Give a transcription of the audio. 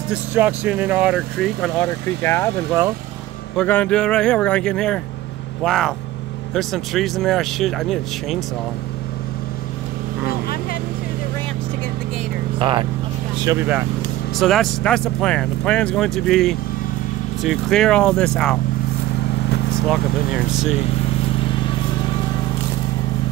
Destruction in Otter Creek, on Otter Creek Ave, and well, we're gonna do it right here. We're gonna get in here. Wow, there's some trees in there. I need a chainsaw. Well, I'm heading to the ranch to get the gators. All right, she'll be back. So that's the plan. The plan is going to be to clear all this out. Let's walk up in here and see.